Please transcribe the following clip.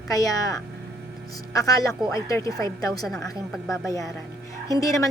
Kaya akala ko ay 35,000 ang aking pagbabayaran. Hindi naman.